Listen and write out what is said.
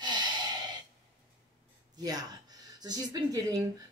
Yeah. So she's been getting